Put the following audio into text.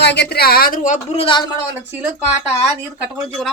ಆಗೈತ್ರಿ. ಆದ್ರೂ ಒಬ್ರು ಅದ್ ಮಾಡವಲ್ಲ. ಚೀಲದ ಪಾಟ ಅದ್ ಇದು ಕಟ್ಕೊಂಡ್ ಜೀವನ.